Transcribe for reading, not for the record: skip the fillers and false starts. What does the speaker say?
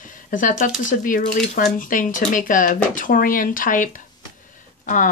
Is I thought this would be a really fun thing to make a Victorian type.